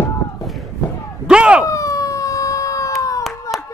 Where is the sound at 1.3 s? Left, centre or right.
Centre.